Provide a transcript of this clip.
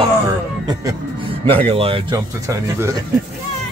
Not gonna lie, I jumped a tiny bit.